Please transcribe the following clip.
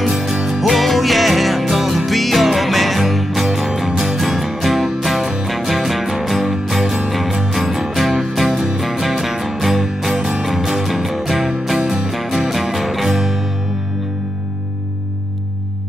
Oh yeah, I'm gonna be your man.